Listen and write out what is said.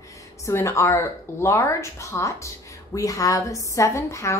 So in our large pot, we have 7 pounds.